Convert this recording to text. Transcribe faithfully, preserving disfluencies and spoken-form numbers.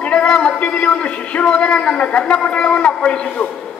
ಗಿಡಗಳ ಮಧ್ಯದಲ್ಲಿ ಒಂದು ಶಿಶುರೋದನ ನನ್ನ ಕರ್ಣಪಟಲವನ್ನು ಅಪ್ಪಳಿಸಿತು.